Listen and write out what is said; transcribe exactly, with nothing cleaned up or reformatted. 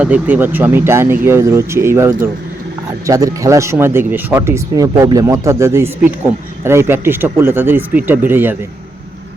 দেখতেই পাচ্ছ আমি টায়ানে কীভাবে দৌড়চ্ছি, এইভাবে দৌড়ো। আর যাদের খেলার সময় দেখবে শর্ট স্পিডের প্রবলেম, অর্থাৎ যাদের স্পিড কম, তারা এই প্র্যাকটিসটা করলে তাদের স্পিডটা বেড়ে যাবে।